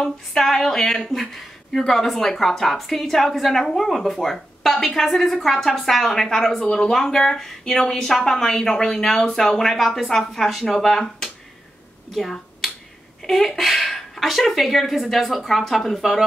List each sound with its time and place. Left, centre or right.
0.4 s a woman's voice: centre
6.9 s speech: centre
12.1 s finger snapping: centre
13.2 s a woman's voice: centre